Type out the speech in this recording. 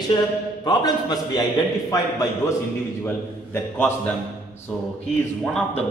Problems must be identified by those individuals that cause them. So he is one of the